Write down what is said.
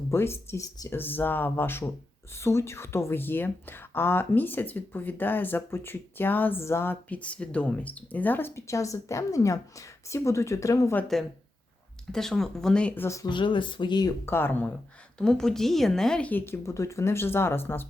Особистість, за вашу суть, хто ви є. А місяць відповідає за почуття, за підсвідомість. І зараз під час затемнення всі будуть отримувати те, що вони заслужили своєю кармою. Тому події, енергії, які будуть, вони вже зараз нас.